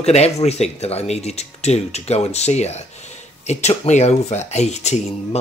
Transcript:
Look at everything that I needed to do to go and see her. It took me over 18 months.